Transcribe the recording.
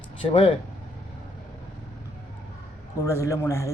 সে ভয়ে। কবিরাজ হলে মনে হয়।